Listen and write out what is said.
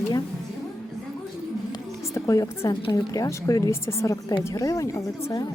Є з такою акцентною пряжкою 245 гривень, але це